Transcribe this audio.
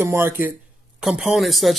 Market components such